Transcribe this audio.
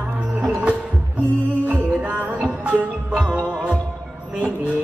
พี่รักจึงบอกไม่มี